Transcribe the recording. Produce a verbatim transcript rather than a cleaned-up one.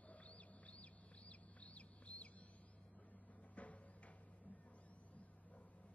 (no speech)